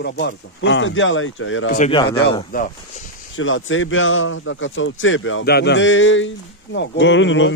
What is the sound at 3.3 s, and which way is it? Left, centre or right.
A man's voice, left.